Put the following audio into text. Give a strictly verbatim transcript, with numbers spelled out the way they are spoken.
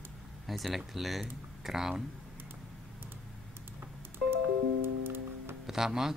ហើយ select ទៅលើ ground។ បន្ទាប់មក។